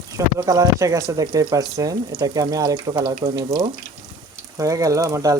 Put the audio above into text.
সুন্দর কালার এসে গেছে, দেখতেই পাচ্ছেন। এটাকে আমি আরেকটু কালার করে নেব। হয়ে গেল আমার ডাল।